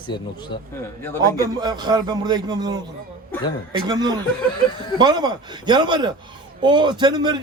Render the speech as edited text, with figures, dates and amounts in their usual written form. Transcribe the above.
Yerine otursa. He, ya da ben Abi ben burada ekmeğimden olurum. Değil mi? Ekmeğimden olurum. Bana bak. Yani var ya o senin vereceğin.